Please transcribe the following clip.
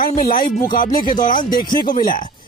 में लाइव मुकाबले के दौरान देखने को मिला।